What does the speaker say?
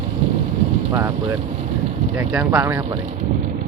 ฟ้าเปิด แจ้งจางปางเลยครับบัดนี้